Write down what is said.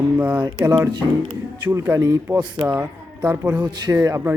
Allergy, চুলকানি, পসরা, তারপরে হচ্ছে আপনার।